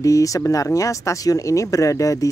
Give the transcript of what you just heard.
Sebenarnya stasiun ini berada di